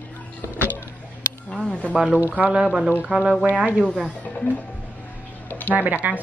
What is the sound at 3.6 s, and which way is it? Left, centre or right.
Speech, right.